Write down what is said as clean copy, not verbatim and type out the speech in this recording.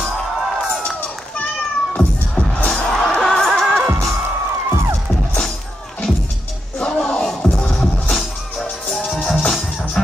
Come on.